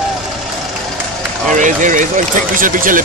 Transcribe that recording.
Here it is, here it is. Oh, take a picture, picture.